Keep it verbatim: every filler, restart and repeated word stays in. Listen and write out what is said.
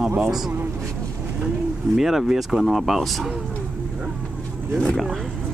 Uma balsa. Primeira vez que eu ando numa balsa. Legal.